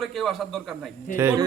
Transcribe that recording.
কেউ আসার দরকার নাই।